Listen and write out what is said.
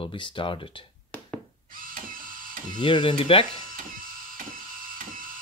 Will be started. You hear it in the back.